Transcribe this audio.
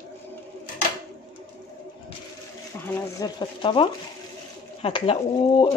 وهنزل في الطبق، هتلاقوه.